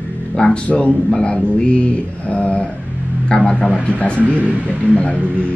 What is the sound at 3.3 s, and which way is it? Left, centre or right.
Speech, centre.